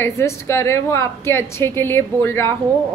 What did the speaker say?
Resist कर रहे हैं वो आपके अच्छे के लिए बोल रहा हो।